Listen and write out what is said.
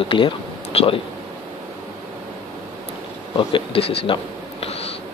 Clear, sorry. Okay, this is enough.